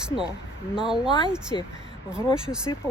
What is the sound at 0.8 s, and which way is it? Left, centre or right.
Speech, centre.